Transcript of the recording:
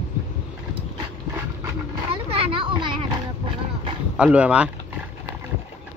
အလွယ်မး။